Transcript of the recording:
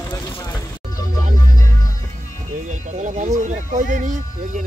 बाबू कोई नहीं।